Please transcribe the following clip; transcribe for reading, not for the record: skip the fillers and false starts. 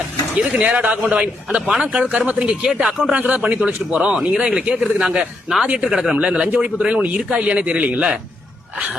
எதுக்கு நேரா டாக்குமெண்ட் வாங்கி அந்த பணம் கருமத்தை நீங்க கேட்டு அக்கௌண்ட் ட்ரான்ஸ்ஃபர் பண்ணி தொலைச்சிட்டு போறோம். நீங்க தான் எங்களை கேட்கறதுக்கு நாங்க நாதியற்று கிடக்கிறோம்ல. இந்த லஞ்ச ஒழிப்பு துறையில ஒண்ணு இருக்கா இல்லையானே தெரியலீங்களா.